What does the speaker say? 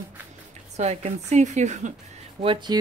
So I can see if you what you.